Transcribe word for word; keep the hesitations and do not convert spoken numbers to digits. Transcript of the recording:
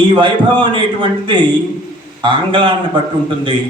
ఈ వైభవం అనేటువంటిది ఆంగ్లాన్ని బట్టి ఉంటుంది.